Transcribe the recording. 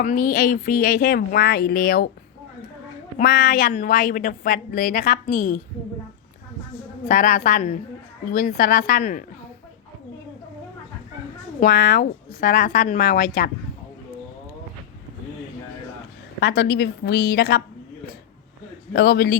นี้ไอ free item มาอีกแล้ว มายันไวเป็น The Flash เลยนะครับนี่ ซาราซันอีเวนซาราซัน ว้าวซาราซันมาไวจัด ปลาตัวนี้เป็นฟรีนะครับ แล้วก็เป็น